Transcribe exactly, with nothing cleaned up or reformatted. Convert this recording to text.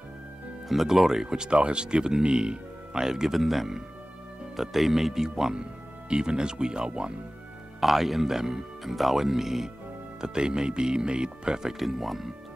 And the glory which thou hast given me, I have given them, that they may be one, even as we are one. I in them, and thou in me, that they may be made perfect in one.